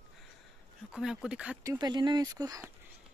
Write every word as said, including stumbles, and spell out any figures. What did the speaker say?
रुको मैं आपको दिखाती हूँ। पहले ना मैं इसको।